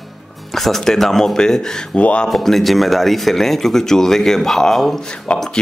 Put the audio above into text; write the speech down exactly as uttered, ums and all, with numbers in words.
सस्ते दामों पे, वो आप अपनी जिम्मेदारी से लें, क्योंकि चूज़े के भाव आपकी।